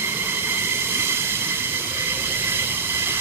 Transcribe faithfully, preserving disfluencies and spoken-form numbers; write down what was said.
(no speech)